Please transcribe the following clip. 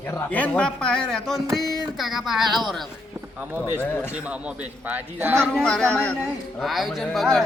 N બાપ પાસે રહેતો નથી ને કાકા પાસે આવો રહે. હમો બેસ ખુરશીમાં, હમો બેસ. ભાજી શું કરવું મારે હવે? આયોજન બગડ.